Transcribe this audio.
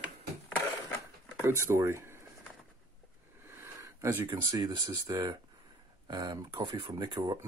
Codestory. As you can see, this is their coffee from